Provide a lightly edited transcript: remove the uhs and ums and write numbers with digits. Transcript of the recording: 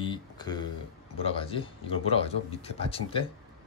그 뭐라고 하지? 이걸 뭐라고 하죠? 밑에 받침대?